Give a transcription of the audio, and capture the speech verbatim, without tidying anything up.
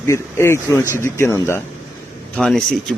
Bir elektronikçi dükkanında tanesi iki.